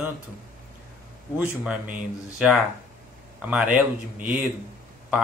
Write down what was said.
O Gilmar Mendes já amarelo de medo,